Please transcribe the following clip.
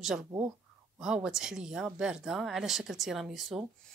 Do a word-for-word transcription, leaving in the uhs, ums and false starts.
جربوه، وها هو تحلية باردة على شكل تيراميسو.